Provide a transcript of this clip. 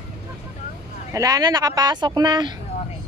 Wala na, nakapasok na.